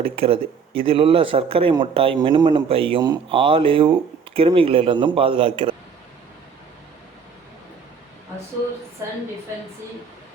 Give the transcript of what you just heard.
தடுக்கிறது. இதிலுள்ள சர்க்கரை மிட்டாய் மினுமினுப்பையும் ஆலிவ் கிருமிகளிலிருந்தும் பாதுகாக்கிறது. Azure Sun Defensive.